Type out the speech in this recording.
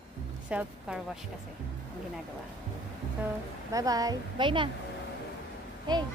Self car wash kasi ang ginagawa. So, bye-bye. Bye na. Hey!